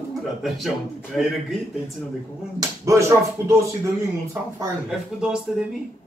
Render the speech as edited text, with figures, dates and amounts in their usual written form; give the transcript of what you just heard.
Bucurat așa un pic. Ai răgăit, ai ținut de cuvânt. Bă, și eu am făcut 200 de mii, mulți am fain. Ai făcut 200 de mii?